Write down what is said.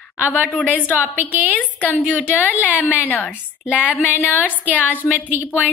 Our today's topic is computer lab manners. Lab manners के आज मैं 3 points.